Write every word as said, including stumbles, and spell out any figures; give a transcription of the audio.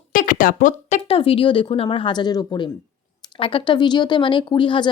প্রত্যেকটা প্রত্যেকটা ভিডিও দেখুন আমার হাজারের ওপরে, এক একটা ভিডিওতে মানে কুড়ি হাজার।